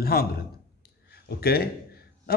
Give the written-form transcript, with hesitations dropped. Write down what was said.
100. Okay.